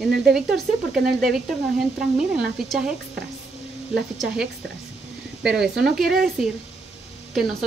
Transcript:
En el de Víctor sí, porque en el de Víctor nos entran, miren, las fichas extras. Las fichas extras. Pero eso no quiere decir que nosotros